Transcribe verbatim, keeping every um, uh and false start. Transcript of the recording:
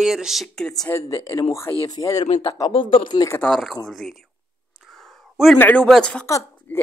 شكلت هذا المخيم في هذه المنطقة بالضبط اللي كتظهر لكم في الفيديو. وللمعلومات فقط.